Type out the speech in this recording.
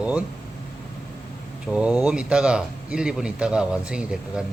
조금 있다가 1, 2분 있다가 완성이 될 것 같네요.